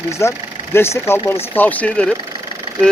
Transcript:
Bizden destek almanızı tavsiye ederim.